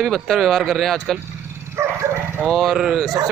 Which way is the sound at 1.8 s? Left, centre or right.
Right.